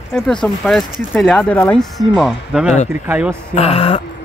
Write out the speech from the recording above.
É, pessoal, me parece que esse telhado era lá em cima, ó. Tá vendo? Que ele caiu assim, ó. Ah.